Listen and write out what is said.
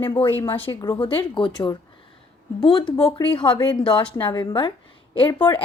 নেব এই মাসে গ্রহদের গোচর। বুধ বক্রী হবেন 10 নভেম্বর, এরপর।